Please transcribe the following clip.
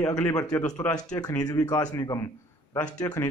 अगली भर्ती है दोस्तों राष्ट्रीय खनिज विकास निगम। राष्ट्रीय खनिज।